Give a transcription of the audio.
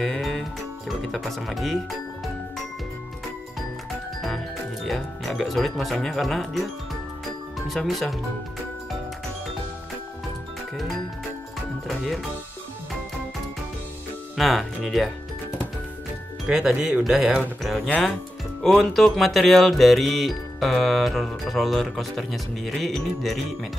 Oke, coba kita pasang lagi. Nah, ini dia. Ini agak sulit masangnya karena dia misah-misah. Oke, yang terakhir. Nah, ini dia. Oke, tadi udah ya untuk relnya. Untuk material dari roller coasternya sendiri ini dari metal.